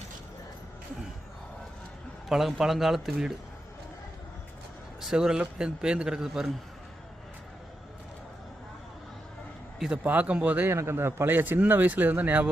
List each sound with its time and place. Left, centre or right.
2.3 s speech: centre
4.9 s speech: centre
9.9 s speech: centre
10.7 s speech: right